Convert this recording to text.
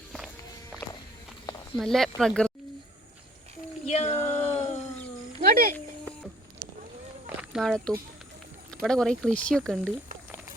നല്ല പ്രകൃതി. വാഴത്തോപ്പ്. ഇവിടെ കുറേ കൃഷിയൊക്കെ ഉണ്ട്.